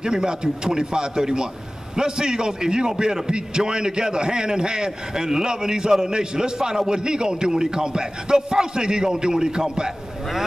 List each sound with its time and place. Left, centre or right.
0.0 s a man's voice: centre